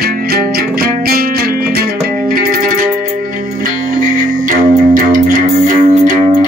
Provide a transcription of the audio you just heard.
(no speech)